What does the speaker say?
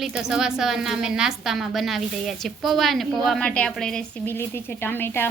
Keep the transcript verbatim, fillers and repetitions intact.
તો સવાર સવારના અમે નાસ્તામાં બનાવી રહ્યા છીએ પૌવા, અને પૌવા માટે આપણે રેસીપી લીધી છે ટામેટા.